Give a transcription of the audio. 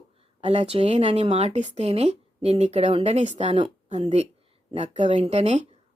అలా చేయనని మాటిస్తేనే నిన్నిక్కడ ఉండనిస్తాను అంది. నక్క వెంటనే,